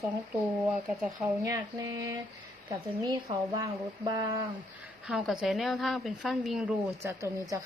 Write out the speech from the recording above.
สองตัวก็จะเข้ายากแน่ก็จะมีเขาบ้างรุดบ้างเฮาก็ใช้แนวทางเป็นฟันวิ่งรูดจากตัวนี้จะ